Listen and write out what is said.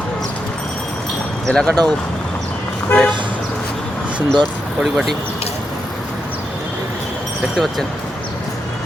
এলাকাটাও বেশ সুন্দর পরিপাটি দেখতে পাচ্ছেন।